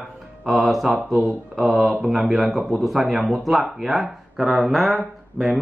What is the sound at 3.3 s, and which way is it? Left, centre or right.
Speech, centre.